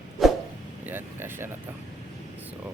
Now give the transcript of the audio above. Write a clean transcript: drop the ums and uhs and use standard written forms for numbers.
Yan, kasya na to. So,